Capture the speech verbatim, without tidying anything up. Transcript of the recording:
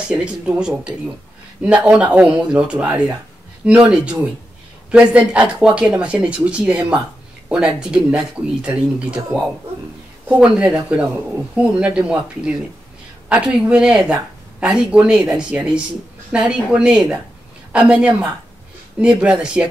Ciana ici tũgũcokerio na ona o ũmũthĩ no tũrarĩra, no nĩ njũĩ president angĩkorwo akĩenda maciana ici gũcirehe ma ona ndingĩnina thikũ igĩrĩ itarĩ inũkĩte kwao. Koguo nĩndĩrenda kwĩra Uhuru na ndĩmwapirĩre atũiguĩre tha, aringwo nĩ tha nĩ ciana ici, na aringwo nĩ tha amenye ma nĩ brother ciake.